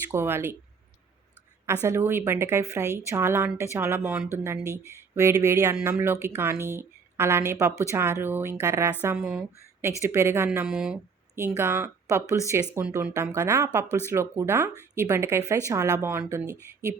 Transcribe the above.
కోవాలి. అసలు ఈ బెండకాయ ఫ్రై చాలా అంటే చాలా బాగుంటుందండి. వేడి వేడి అన్నంలోకి కానీ, అలానే పప్పుచారు, ఇంకా రసము, నెక్స్ట్ పెరుగన్నము, ఇంకా పప్పులుసు చేసుకుంటూ ఉంటాం కదా, ఆ పప్పులుసులో కూడా ఈ బెండకాయ ఫ్రై చాలా బాగుంటుంది. ఈ